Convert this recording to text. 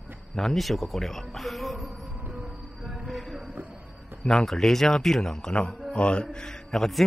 何でしょうか、これは。なんかレジャービルなんかな。あ、なんか全